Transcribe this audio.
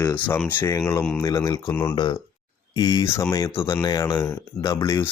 സംശയങ്ങളും നിലനിൽക്കുന്നുണ്ട്. ഈ സമയത്ത് തന്നെയാണ്